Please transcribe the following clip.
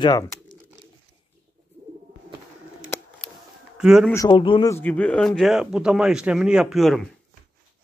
Görmüş olduğunuz gibi önce budama işlemini yapıyorum.